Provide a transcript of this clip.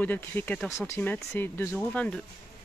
Modèle qui fait 14 cm, c'est 2,22 €.